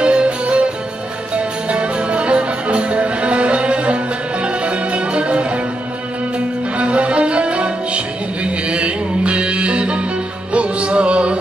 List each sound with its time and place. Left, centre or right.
0.0 s music: right